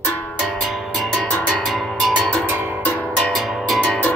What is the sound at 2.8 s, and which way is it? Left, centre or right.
Music, centre.